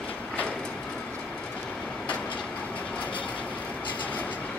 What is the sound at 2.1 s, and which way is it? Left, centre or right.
Vehicle, left.